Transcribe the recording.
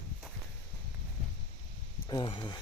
Ага.